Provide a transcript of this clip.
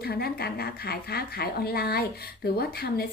ทางด้านการค้าขายค้าขายออนไลน์ หรือว่าทำใน